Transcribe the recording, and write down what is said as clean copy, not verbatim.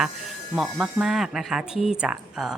เหมาะมากๆนะคะที่จะ